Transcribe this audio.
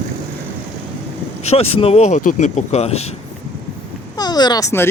Щось нового тут не покажеш. Але раз на рік.